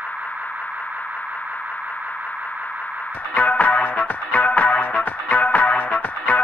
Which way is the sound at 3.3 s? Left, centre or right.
Left.